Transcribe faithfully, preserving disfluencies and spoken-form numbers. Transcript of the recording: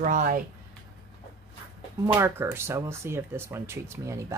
Dry marker, so we'll see if this one treats me any better.